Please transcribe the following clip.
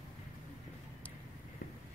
(no speech)